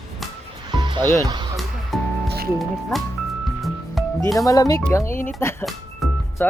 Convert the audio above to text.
So ayun. Ang init na. Hindi na malamig, ang init na. So